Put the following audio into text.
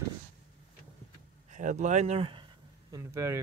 Headliner in very,